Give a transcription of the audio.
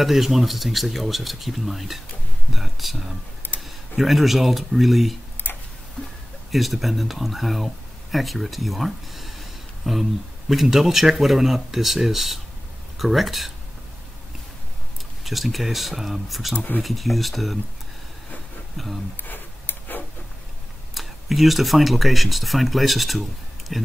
That is one of the things that you always have to keep in mind, that your end result really is dependent on how accurate you are. We can double check whether or not this is correct, just in case. For example, we could use the find locations, the find places tool.